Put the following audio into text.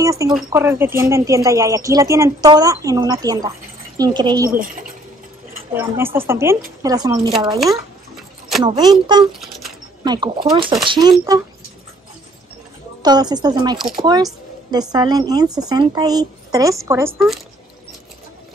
Tengo que correr de tienda en tienda ya. Y aquí la tienen toda en una tienda. Increíble. Vean, estas también, ya las hemos mirado allá. 90. Michael Kors, 80. Todas estas de Michael Kors les salen en 63 por esta.